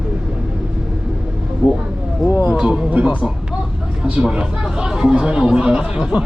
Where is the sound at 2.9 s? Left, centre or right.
Right.